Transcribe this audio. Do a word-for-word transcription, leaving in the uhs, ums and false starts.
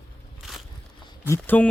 이 통.